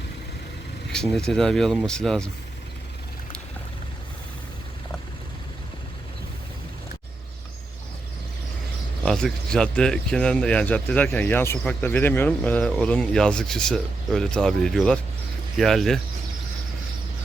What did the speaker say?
İkisinin de tedaviye alınması lazım. Artık cadde kenarında, yani cadde derken yan sokakta veremiyorum. Oranın yazlıkçısı öyle tabir ediyorlar. Geldi.